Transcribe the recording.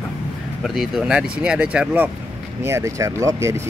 Seperti itu. Nah, di sini ada Charlock. Ini ada Charlock ya di sini.